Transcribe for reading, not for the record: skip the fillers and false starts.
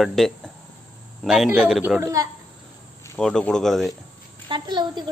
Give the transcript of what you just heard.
Bread 9 bakery bread போட்டு கொடுக்கறது. தட்டில் ஊற்றி.